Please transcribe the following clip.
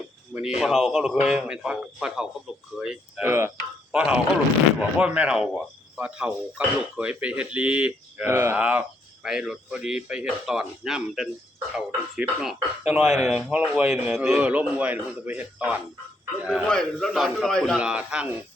มื้อนี้ พ่อเฒ่ากับลูกเขย แม่เฒ่า พ่อเฒ่ากับลูกเขย เออ พ่อเฒ่ากับลูกเขยบ่ พ่อแม่เฒ่าบ่ พ่อเฒ่ากับลูกเขยไปเฮ็ดลี เออ เอา ไปรถพอดีไปเฮ็ดต้อน ยามเดือน 9 เดือน 10 เนาะ จักหน่อยนี่ เฮาลงอวยนี่ เออ ลมอวยมันก็ไปเฮ็ดต้อน ลมไปอวย ต้อนกับคุณลาทั้ง